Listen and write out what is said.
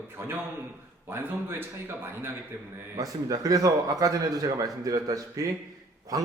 변형 완성도의 차이가 많이 나기 때문에. 맞습니다. 그래서 아까 전에도 제가 말씀드렸다시피.